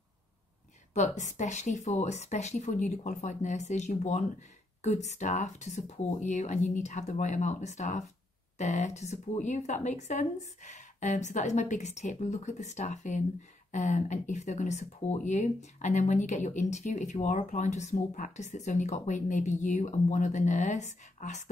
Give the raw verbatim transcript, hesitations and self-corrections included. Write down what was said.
But especially for especially for newly qualified nurses, you want good staff to support you, and you need to have the right amount of staff there to support you, if that makes sense. Um, so that is my biggest tip. Look at the staffing, um, and if they're gonna support you. And then when you get your interview, if you are applying to a small practice that's only got maybe you and one other nurse, ask